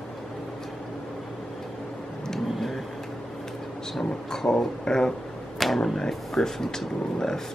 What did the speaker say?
Alright. So I'm gonna call out Armor Knight Griffin to the left.